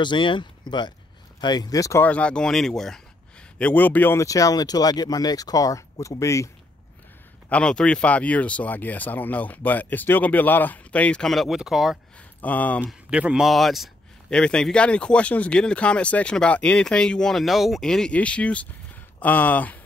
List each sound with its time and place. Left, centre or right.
0.0 s speech: left
1.4 s speech: left
2.0 s speech: centre
3.5 s speech: centre
4.2 s speech: left
7.4 s speech: centre
11.2 s speech: centre
12.4 s speech: centre
12.8 s speech: centre
13.5 s speech: centre
14.3 s speech: centre